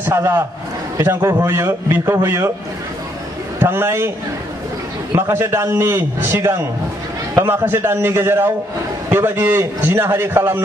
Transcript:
साजा बिथांखौ होयो, बेखौ होयो। थांनाय माखासे दाननि सिगां बा माखासे दाननि गेजेराव बेबायदि जिनाहारि खालामनाय।